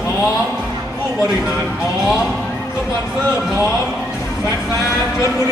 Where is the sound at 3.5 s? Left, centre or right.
Left.